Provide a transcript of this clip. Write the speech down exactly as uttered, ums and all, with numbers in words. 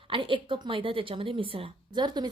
आणि एक कप मैदा त्याच्यामध्ये मिसळा. जर तुम्ही.